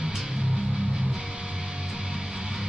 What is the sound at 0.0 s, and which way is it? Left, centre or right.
Music, centre.